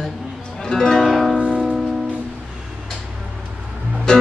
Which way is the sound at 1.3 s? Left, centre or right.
Right.